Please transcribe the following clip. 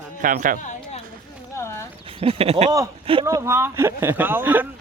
ครับ ครับ โอ้ โลภฮะ เขาอัน